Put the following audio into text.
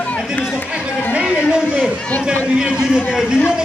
En dit is toch eigenlijk een hele leuke, want we hebben hier natuurlijk de jongen.